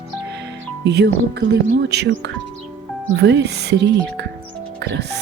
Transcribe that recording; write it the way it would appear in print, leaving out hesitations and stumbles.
Його килимочок весь рік красивий.